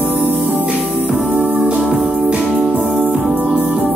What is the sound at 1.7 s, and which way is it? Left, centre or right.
Music, centre.